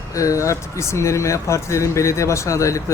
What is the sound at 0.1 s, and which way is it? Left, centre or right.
Speech, left.